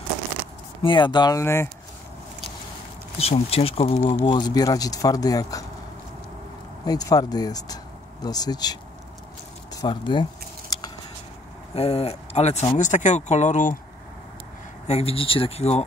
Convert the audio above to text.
Niejadalny. Zresztą ciężko by go było zbierać i twardy jak... No i twardy jest. Dosyć twardy. Ale co? Jest takiego koloru, jak widzicie, takiego